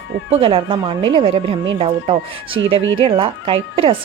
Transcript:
ഉപ്പ് കലർന്ന മണ്ണിൽ വരെ ബ്രഹ്മി ഉണ്ടാവും കേട്ടോ. ശീതവീര്യമുള്ള കയ്പ്പ് രസം.